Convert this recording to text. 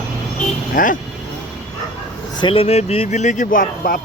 হ্যাঁ, ছেলে মেয়ে বিয়ে দিলে কি বাপ?